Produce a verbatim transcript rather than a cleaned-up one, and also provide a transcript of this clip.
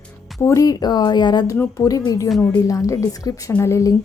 ಪೂರಿ ಯಾರಾದ್ರೂ ಪೂರಿ ವಿಡಿಯೋ ನೋಡಿಲ್ಲ ಅಂದರೆ ಡಿಸ್ಕ್ರಿಪ್ಷನಲ್ಲಿ ಲಿಂಕ್.